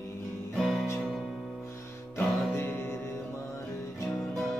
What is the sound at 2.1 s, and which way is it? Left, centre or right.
Music, left.